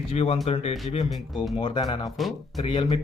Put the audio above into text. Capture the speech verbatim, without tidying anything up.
G B one twenty eight G B మీకు more than enough. Realme.